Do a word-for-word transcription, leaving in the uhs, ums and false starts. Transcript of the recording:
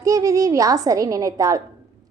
சத்தியவதி வியாசரை நினைத்தாள்.